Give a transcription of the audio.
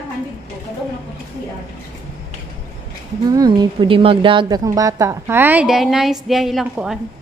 Dito, kadong na ko sa CR. Ni pwede magdagdag ang bata. Hi, day nice day ilang kuan.